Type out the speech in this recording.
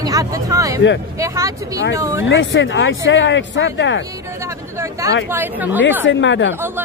At the time, it had to be known. Listen, I say I accept that. Creator of the heavens and the earth. That's why it's from Allah. Listen, madam. Allah.